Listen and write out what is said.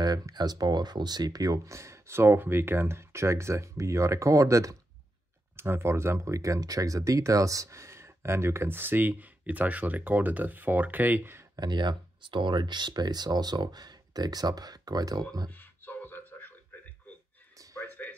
as powerful CPU. So we can check the video recorded, and for example we can check the details, and you can see it's actually recorded at 4K, and yeah, storage space also takes up quite a lot. So that's actually pretty cool.